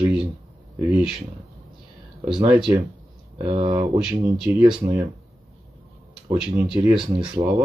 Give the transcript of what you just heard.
Жизнь вечную. Знаете, очень интересные слова.